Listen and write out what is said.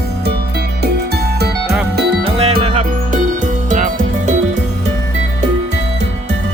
ครับแรงๆนะครับ ครับ